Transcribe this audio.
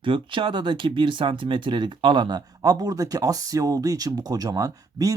Gökçeada'daki 1 santimetrelik alanı, buradaki Asya olduğu için bu kocaman 1.